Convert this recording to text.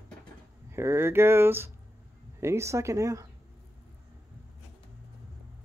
Here it goes. Any second now.